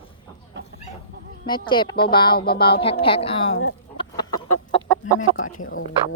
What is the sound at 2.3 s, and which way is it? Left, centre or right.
Speech, left.